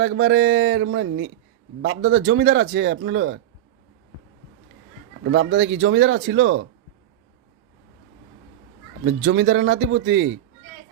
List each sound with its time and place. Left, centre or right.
0.0 s speech: right
5.2 s speech: right
9.0 s a man's voice: right